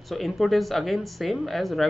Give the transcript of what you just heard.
So input is again same as.